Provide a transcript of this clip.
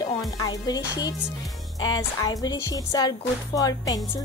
On ivory sheets, as ivory sheets are good for pencil.